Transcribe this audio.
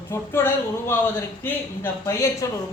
சொற்றொடர் உருவாவதற்கு இந்த பெயர்ச்சொல் ஒரு